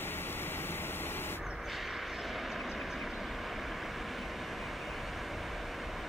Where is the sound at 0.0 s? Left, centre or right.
Left.